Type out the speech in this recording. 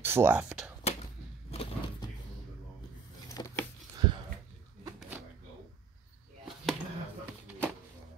Left.